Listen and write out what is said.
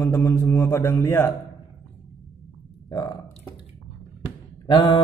Teman-teman semua pada ngeliat. Ya. Nah,